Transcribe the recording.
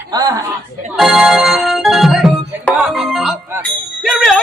என்னுடைய.